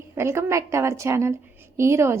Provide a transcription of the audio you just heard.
Welcome back to our channel. ఈరోజు